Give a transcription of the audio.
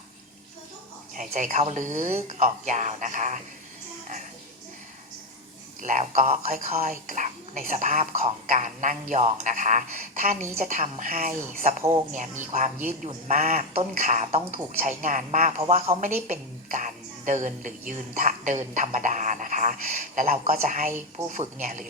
หายใจเข้าลึกออกยาวนะคะ แล้วก็ค่อยๆกลับในสภาพของการนั่งยองนะคะท่านี้จะทำให้สะโพกเนี่ยมีความยืดหยุ่นมาก ต้นขาต้องถูกใช้งานมาก เพราะว่าเขาไม่ได้เป็นการเดินหรือยืนเดินธรรมดานะคะ แล้วเราก็จะให้ผู้ฝึกเนี่ยหรือ